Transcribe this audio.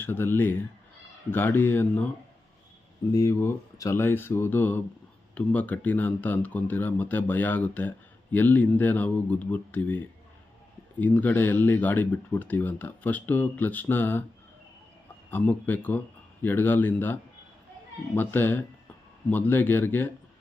ದಲ್ಲಿ ಗಾಡಿಯನ್ನು ನೀವು ಚಲಾಯಿಸುವುದು ತುಂಬ ಕಠಿಣ ಅಂತ ಅಂದ್ಕೊತೀರ ಮತ್ತು ಭಯ ಆಗುತ್ತೆ, ಎಲ್ಲಿ ಹಿಂದೆ ನಾವು ಗುದ್ದಿಬಿಡ್ತೀವಿ, ಹಿಂದ್ಗಡೆ ಎಲ್ಲಿ ಗಾಡಿ ಬಿಟ್ಬಿಡ್ತೀವಿ ಅಂತ. ಫಸ್ಟು ಕ್ಲಚ್ನ ಅಮುಕಬೇಕು ಎಡಗಾಲಿಂದ, ಮತ್ತು ಮೊದಲನೇ ಗೇರ್ಗೆ.